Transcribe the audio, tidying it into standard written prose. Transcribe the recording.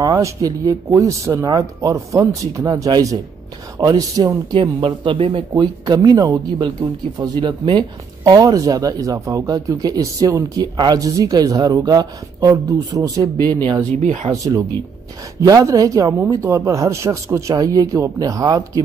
माआश के लिए कोई सनाअत और फ़न सीखना जायज़ है और इससे उनके मर्तबे में कोई कमी ना होगी, बल्कि उनकी फजीलत में और ज़्यादा इजाफा होगा, क्योंकि इससे उनकी आजिज़ी का इजहार होगा और दूसरों से बेनियाजी भी हासिल होगी। याद रहे कि अमूमी तौर पर हर शख्स को चाहिए कि वो अपने हाथ की।